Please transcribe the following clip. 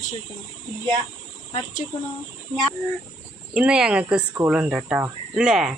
ഇല്ല. ഇന്ന് ഞങ്ങൾക്ക് സ്കൂളുണ്ട് കേട്ടോ, അല്ലേ?